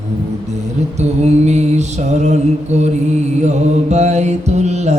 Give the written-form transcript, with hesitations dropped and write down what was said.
মোদের তুমি স্মরণ করিও বাইতুল্লাহ।